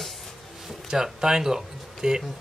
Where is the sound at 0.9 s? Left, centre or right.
Centre.